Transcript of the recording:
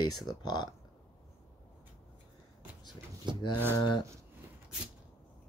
Base of the pot. So we can do that.